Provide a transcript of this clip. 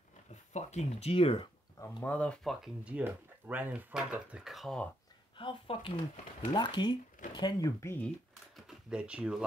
A fucking deer, a motherfucking deer ran in front of the car. How fucking lucky can you be that you